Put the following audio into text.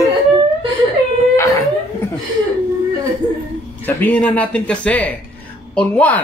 Sabihin na natin kasi, on 1.